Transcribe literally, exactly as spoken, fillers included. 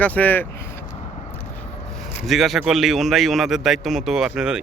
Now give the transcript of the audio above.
কাছে জিজ্ঞাসা করলেই ওনারাই ওনাদের দায়িত্ব মতো আপনারা।